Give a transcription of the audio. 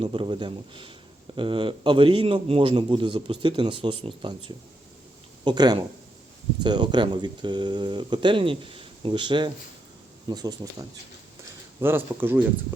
Проведемо. Аварійно можна буде запустити насосну станцію. Окремо. Це окремо від котельні, лише насосну станцію. Зараз покажу, як це.